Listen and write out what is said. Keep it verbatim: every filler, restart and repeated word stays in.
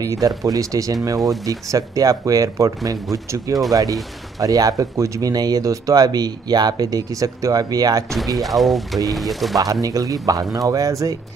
इधर police station में वो दिख सकते हैं आपको, एयरपोर्ट में घुस चुकी है वो गाड़ी। और यहाँ पे कुछ भी नहीं है दोस्तों अभी, यहाँ पे देख ही सकते हो आप, ये आ चुकी है। आओ भाई ये तो बाहर निकल गई, भागना होगा यहाँ से।